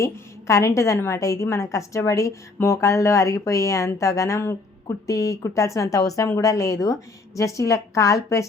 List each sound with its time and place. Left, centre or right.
0.0 s a woman's voice: left